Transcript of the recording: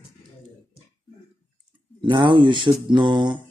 Now you should know.